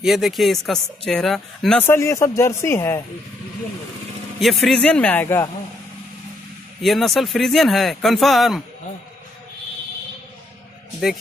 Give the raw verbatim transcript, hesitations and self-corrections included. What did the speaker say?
ये देखिए इसका चेहरा, नस्ल ये सब जर्सी है, ये फ्रीजियन में आएगा। ये नस्ल फ्रीजियन है कंफर्म। देखिए।